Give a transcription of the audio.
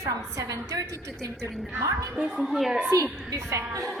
From 7:30 to 10:30 in the morning. This here. Sì, buffet.